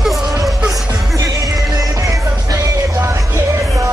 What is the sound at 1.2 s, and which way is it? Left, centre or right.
Music, right.